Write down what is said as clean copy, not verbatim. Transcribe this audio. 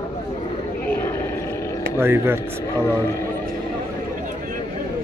الله يبارك سبحان الله.